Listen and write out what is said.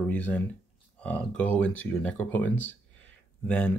Reason, go into your Necropotence. Then